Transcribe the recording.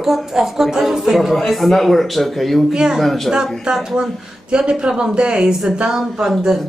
I've got everything. And that works okay. You can manage that. That one. The only problem there is the damp and the.